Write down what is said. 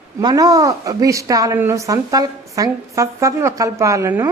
మనోభీష్టాలను సత్సంకల్పాలను.